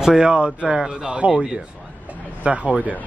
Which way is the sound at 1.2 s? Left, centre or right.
Right.